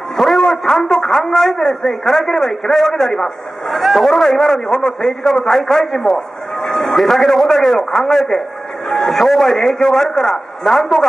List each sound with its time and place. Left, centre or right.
0.2 s a man's voice: centre
3.8 s a man's voice: centre
6.6 s a sound: centre
7.0 s a man's voice: centre
10.7 s a man's voice: centre